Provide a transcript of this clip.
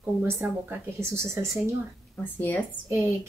con nuestra boca que Jesús es el Señor. Así es. Que